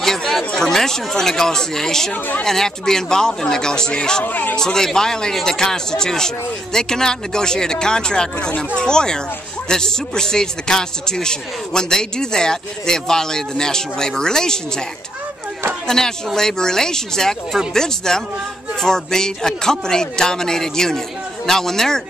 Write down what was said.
Give permission for negotiation and have to be involved in negotiation. So they violated the Constitution. They cannot negotiate a contract with an employer that supersedes the Constitution. When they do that, they have violated the National Labor Relations Act. The National Labor Relations Act forbids them for being a company-dominated union. Now, when they're